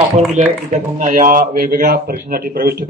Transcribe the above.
आपण विद्यार्थ्यांना या वेगवेगळ्या परीक्षांसाठी प्रविष्ट.